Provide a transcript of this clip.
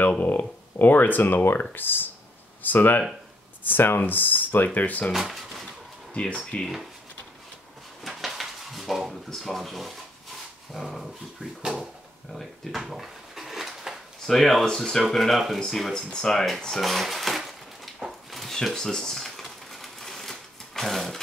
Available, or it's in the works. So that sounds like there's some DSP involved with this module, which is pretty cool. I like digital. So yeah, let's just open it up and see what's inside. So it ships this kind of